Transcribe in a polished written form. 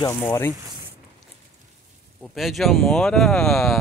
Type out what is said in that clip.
De amora, hein? O pé de amora.